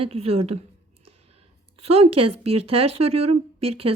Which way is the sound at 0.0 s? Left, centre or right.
Right.